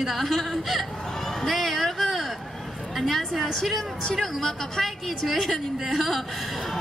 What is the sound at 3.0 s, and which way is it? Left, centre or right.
A woman's voice, centre.